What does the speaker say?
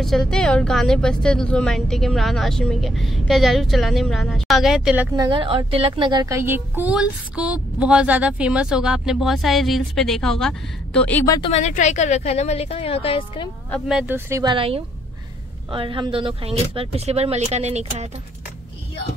चलते हैं और गाने बजते रोमांटिक इमरान हाशमी के। क्या जा रही हूँ चलाने इमरान हाशमी। आ गए तिलक नगर और तिलक नगर का ये कूल स्कूप बहुत ज़्यादा फेमस होगा, आपने बहुत सारे रील्स पे देखा होगा। तो एक बार तो मैंने ट्राई कर रखा है ना मलिका यहाँ का आइसक्रीम, अब मैं दूसरी बार आई हूँ और हम दोनों खाएंगे इस बार। पिछली बार मलिका ने नहीं खाया था।